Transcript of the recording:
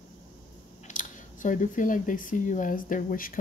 So I do feel like they see you as their wish come.